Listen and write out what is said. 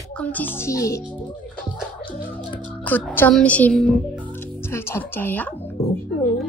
컴지씨 굿점심 잘 잤어요?